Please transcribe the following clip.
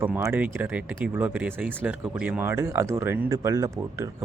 இப்போ மாடு விற்கிற ரேட்டுக்கு இவ்வளோ பெரிய சைஸில் இருக்கக்கூடிய மாடு, அதுவும் 2 பல்ல போட்டு இருக்க.